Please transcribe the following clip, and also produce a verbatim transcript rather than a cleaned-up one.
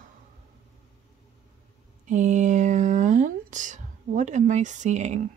And what am I seeing?